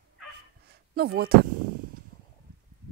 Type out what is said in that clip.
Ну вот.